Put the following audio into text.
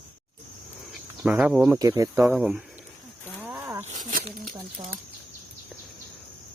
มาครับผมมาเก็บเห็ดต่อครับผม จ้ามาเก็บกันต่อ